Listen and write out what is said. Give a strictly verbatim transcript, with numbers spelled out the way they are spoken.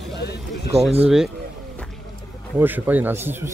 Encore une levée. Oh, je sais pas, il y en a six ou